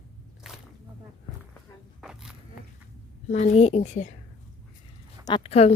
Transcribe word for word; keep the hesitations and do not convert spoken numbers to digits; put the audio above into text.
มานี้อีกสิ ตัดครึ่ง